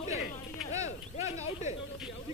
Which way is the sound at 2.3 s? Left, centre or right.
Centre.